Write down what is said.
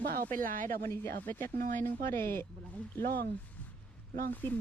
บ่เอาไปหลายดอก วันนี้สิเอาไปจักหน่อยนึง พอได้ลองซิม